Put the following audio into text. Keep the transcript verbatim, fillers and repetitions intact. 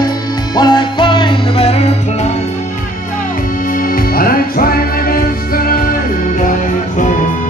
Well, I find a better plan, and I try my best and I die trying.